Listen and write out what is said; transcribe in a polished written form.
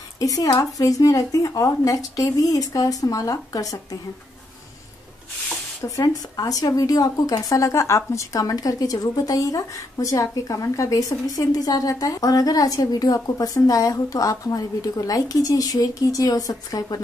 इसे आप फ्रिज में रख दें और नेक्स्ट डे भी इसका इस्तेमाल आप कर सकते हैं। तो फ्रेंड्स, आज का वीडियो आपको कैसा लगा आप मुझे कमेंट करके जरूर बताइएगा। मुझे आपके कमेंट का बेसब्री से इंतजार रहता है। और अगर आज का वीडियो आपको पसंद आया हो तो आप हमारे वीडियो को लाइक कीजिए, शेयर कीजिए और सब्सक्राइब करना।